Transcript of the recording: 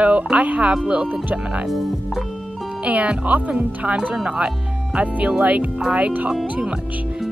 So I have Lilith in Gemini, and oftentimes or not, I feel like I talk too much.